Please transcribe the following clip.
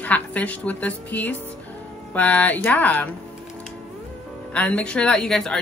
Catfished with this piece. But yeah, and make sure that you guys are